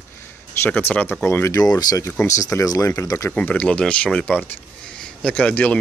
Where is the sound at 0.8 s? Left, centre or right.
Left.